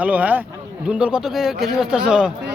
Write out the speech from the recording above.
Hello, হ্যাঁ, দুন্দল কত KG বেচতেছ?